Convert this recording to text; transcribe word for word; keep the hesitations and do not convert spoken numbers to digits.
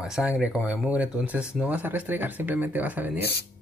De sangre, como de mugre, entonces no vas a restregar, simplemente vas a venir.